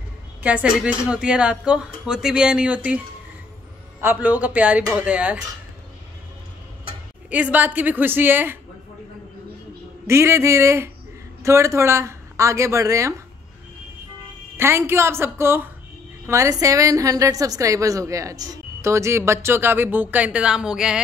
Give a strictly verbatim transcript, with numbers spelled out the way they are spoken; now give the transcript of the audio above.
क्या सेलिब्रेशन होती है रात को, होती भी है नहीं होती, आप लोगों का प्यार ही बहुत है यार। इस बात की भी खुशी है, धीरे धीरे थोड़ा थोड़ा आगे बढ़ रहे हैं हम। Thank you आप सबको, हमारे seven hundred subscribers हो गए आज। तो जी बच्चों का भी भूख का इंतज़ाम हो गया है।